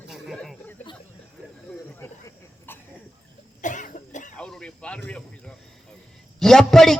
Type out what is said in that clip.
அவருடைய பார்வை அப்படிதான். எப்படி?